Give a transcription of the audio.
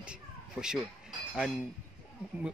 For sure. And.